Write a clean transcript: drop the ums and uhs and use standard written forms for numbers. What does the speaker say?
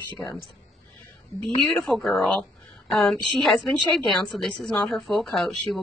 She comes. Beautiful girl. She has been shaved down, so this is not her full coat. She will